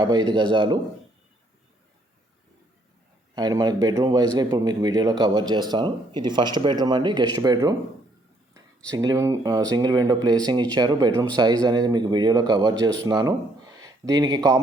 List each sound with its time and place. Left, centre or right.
0.0 s speech: centre
3.3 s speech: centre
8.9 s speech: centre